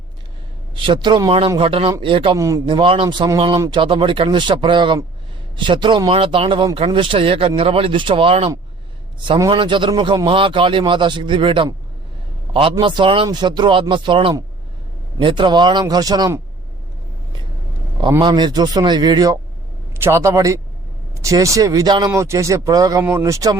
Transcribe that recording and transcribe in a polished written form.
శత్రు మానం ఘటనం ఏకం నివారణం సంహరణం చేతబడి కన్విష్ట ప్రయోగం. శత్రు మాన తాండవం కన్విష్ట ఏక నిరబలి దుష్ట వారణం సంహరణం చతుర్ముఖం మహాకాళీ మాతా శక్తిపీఠం. ఆత్మస్మరణం శత్రు ఆత్మస్మరణం నేత్రవారణం ఘర్షణం. అమ్మ, మీరు చూస్తున్న ఈ వీడియో చేతబడి చేసే విధానము, చేసే ప్రయోగము నిష్టము.